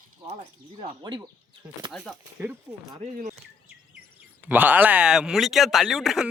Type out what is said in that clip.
ஓடி போ. அதுதான். செருப்பு நிறைய. வாழை முழிக்க தள்ளி விட்டு.